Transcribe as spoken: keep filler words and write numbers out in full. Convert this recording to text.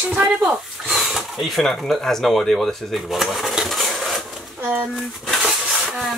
Inside a box. Ethan has no idea what this is either, by the way. Um, um.